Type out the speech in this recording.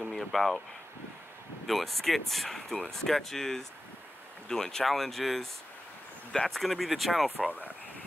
Me about doing skits, doing sketches, doing challenges. That's gonna be the channel for all that.